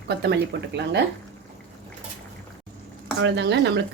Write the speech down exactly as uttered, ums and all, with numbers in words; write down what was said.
கொத்தமல்லி போட்டுக்கலாங்க. அவ்வளோதாங்க நம்மளுக்கு.